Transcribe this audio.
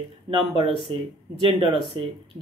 Number আছে, gender আছে।